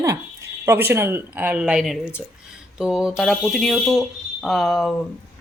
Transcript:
না, প্রফেশনাল লাইনে রয়েছে। তো তারা প্রতিনিয়ত।